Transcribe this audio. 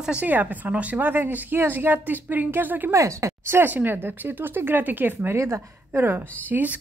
Θεσία, πιθανό σημάδι ανησυχίας για τις πυρηνικές δοκιμές. Σε συνέντευξή του στην κρατική εφημερίδα.